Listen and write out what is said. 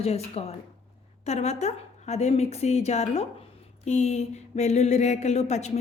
చేసుకోవాలి. తర్వాత అదే మిక్సీ జార్లో ఈ వెల్లుల్లి రేకలు, పచ్చిమిర్చి.